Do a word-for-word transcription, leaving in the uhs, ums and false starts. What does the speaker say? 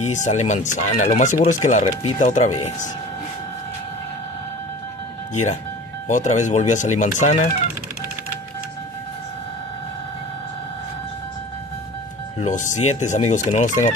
Y sale manzana. Lo más seguro es que la repita otra vez. Y mira, otra vez volvió a salir manzana. Los siete, amigos, que no los tengo.